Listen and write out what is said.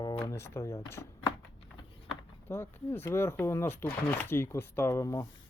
Вони стоять. Так, і зверху наступну стійку ставимо.